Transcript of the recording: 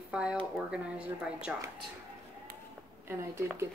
File Organizer by Jot. And I did get